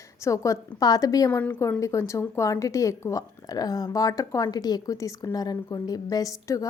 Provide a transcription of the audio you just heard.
So పాత బియ్యం అనుకోండి కొంచెం క్వాంటిటీ ఎక్కువ, వాటర్ క్వాంటిటీ ఎక్కువ తీసుకున్నారనుకోండి బెస్ట్గా.